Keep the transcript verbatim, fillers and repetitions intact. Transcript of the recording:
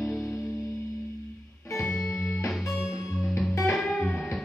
(no speech)